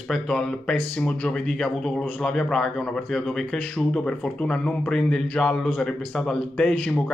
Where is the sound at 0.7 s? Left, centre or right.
Left.